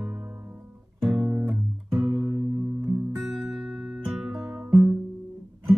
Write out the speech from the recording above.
(no speech)